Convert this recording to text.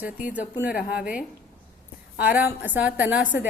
ती जपून राहावे. आराम असा तनास.